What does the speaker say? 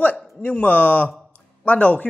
Vậy nhưng mà ban đầu khi